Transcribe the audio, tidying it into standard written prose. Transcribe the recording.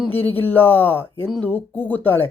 ಹಿಂದಿರುಗಿಲ್ಲ ಎಂದು ಕೂಗುತ್ತಾಳೆ.